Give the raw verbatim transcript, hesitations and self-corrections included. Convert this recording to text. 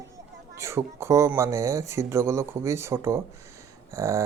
সূক্ষ্ম, মানে ছিদ্রগুলো খুবই ছোট।